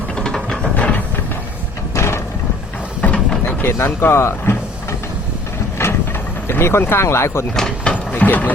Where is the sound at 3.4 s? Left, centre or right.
Left.